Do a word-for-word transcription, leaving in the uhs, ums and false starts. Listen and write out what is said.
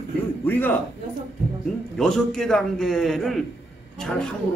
우리가 응? 여섯 개 단계를 잘 함으로.